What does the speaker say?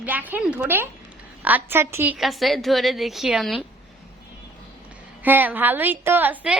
দেখেন ধরে। আচ্ছা ঠিক আছে, ধরে দেখি আমি। হ্যাঁ, ভালোই তো আছে।